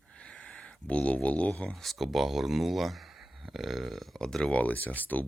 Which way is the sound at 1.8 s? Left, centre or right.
Centre.